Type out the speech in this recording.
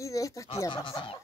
De estas tierras.